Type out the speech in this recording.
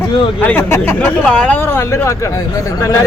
ഇന്നോട്ട് വാഴ എന്ന് പറഞ്ഞാൽ നല്ലൊരു വാക്കാണ്. അതുകൊണ്ട് എല്ലാവരും.